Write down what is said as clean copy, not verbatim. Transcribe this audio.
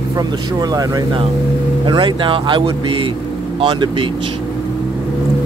From the shoreline right now. And right now I would be on the beach.